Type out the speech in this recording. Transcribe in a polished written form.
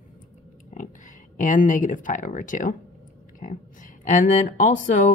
Okay, and negative pi over 2. Okay. And then also